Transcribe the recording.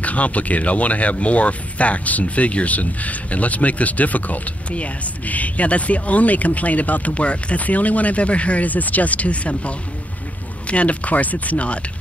Complicated. I want to have more facts and figures, and let's make this difficult. Yes. Yeah, that's the only complaint about the work. That's the only one I've ever heard, is it's just too simple. And of course it's not.